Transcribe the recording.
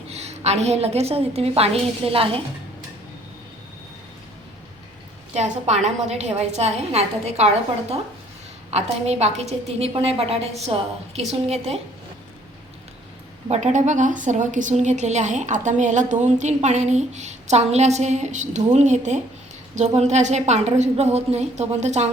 आणि हे लगेचच इथे मी पाणी घेतलेलं आहे, ते असं पाण्यामध्ये ठेवायचं आहे, नाहीतर ते काळं पडतं. आता मी बाकीचे तिन्ही पण हे बटाटे किसून घेते. बटाटे बघा सर्व किसून घेतलेले आहे. आता मी याला 2-3 पाण्याने चांगले असे धुवून घेते. जोपर्यंत असे पांढरे शुभ्र होत नाही तोपर्यंत चांगले.